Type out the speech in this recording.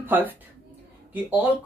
First कि all.